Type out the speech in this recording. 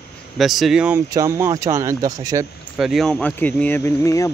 بس اليوم ما كان عنده خشب، فاليوم أكيد 100%.